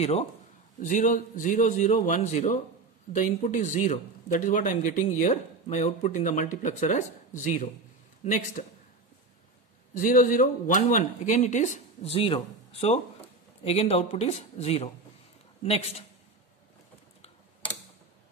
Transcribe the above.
0 0 0 0 1 0, the input is 0. That is what I am getting here, my output in the multiplexer as 0. Next 0 0 1 1, again it is 0. So again the output is 0. Next.